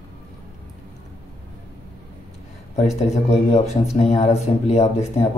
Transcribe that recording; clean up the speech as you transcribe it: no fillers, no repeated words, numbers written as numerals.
पर इस तरह से कोई भी ऑप्शंस नहीं आ रहा। सिंपली आप देखते हैं आपको।